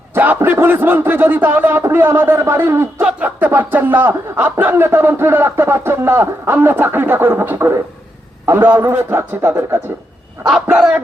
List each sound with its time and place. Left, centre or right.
0.1 s speech: right
3.0 s speech: centre
9.0 s speech: right